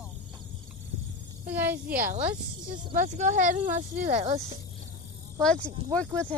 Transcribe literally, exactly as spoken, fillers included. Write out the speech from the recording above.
But guys, yeah, let's just, let's go ahead and let's do that. Let's, let's work with